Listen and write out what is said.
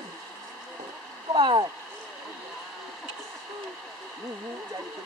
Kom maar.